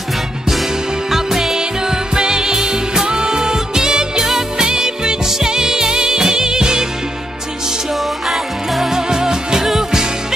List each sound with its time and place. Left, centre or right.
1.1 s music: centre
1.6 s music: right
8.3 s music: centre
8.9 s music: right